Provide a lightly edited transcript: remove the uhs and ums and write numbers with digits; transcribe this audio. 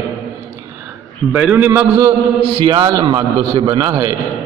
बैरूनी मग़ज़ सियाल माद्दों से बना है।